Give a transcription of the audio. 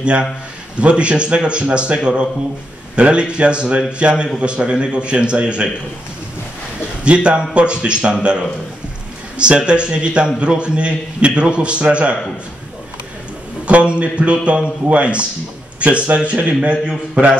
Sierpnia 2013 roku relikwia z relikwiami błogosławionego księdza Jerzego. Witam poczty sztandarowe. Serdecznie witam druhny i druhów strażaków, konny pluton ułański, przedstawicieli mediów, prasy.